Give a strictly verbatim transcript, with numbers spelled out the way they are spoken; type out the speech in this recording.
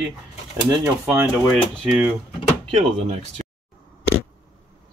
And then you'll find a way to kill the next two.